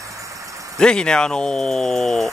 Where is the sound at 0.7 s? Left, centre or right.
Centre.